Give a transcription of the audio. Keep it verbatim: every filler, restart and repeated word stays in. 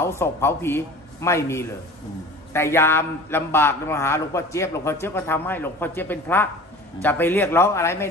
ศพเผาผีไม่มีเลย แต่ยามลำบากมาหาหลวงพ่อเจี๊ยบหลวงพ่อเจี๊ยบก็ทำให้หลวงพ่อเจี๊ยบเป็นพระ จะไปเรียกร้องอะไรไม่